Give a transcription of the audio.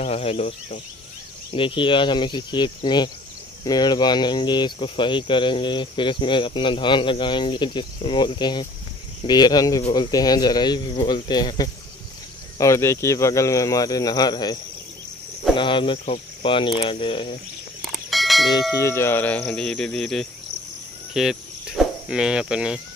है दोस्तों। देखिए आज हम इसी खेत में मेड़ बांधेंगे, इसको सही करेंगे, फिर इसमें अपना धान लगाएंगे, जिसको बोलते हैं बेरन भी बोलते हैं, जरई भी बोलते हैं। और देखिए बगल में हमारे नहर है, नहर में खूब पानी आ गया है। देखिए जा रहे हैं धीरे धीरे खेत में अपने।